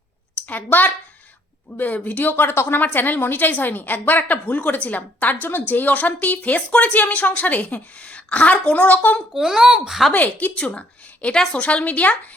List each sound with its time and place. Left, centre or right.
0.3 s a woman's voice: left
2.3 s a woman's voice: left
9.3 s speech: centre
10.1 s a woman's voice: left